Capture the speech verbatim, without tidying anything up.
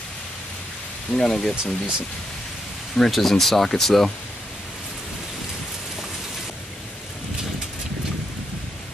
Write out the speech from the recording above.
I'm gonna get some decent wrenches and sockets though.